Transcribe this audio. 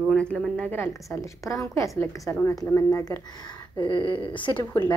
እውነት ለመናገር አልቅሳለች። Prank ኡ ያስለቅሳል። እውነት ለመናገር ስድብ ሁላ።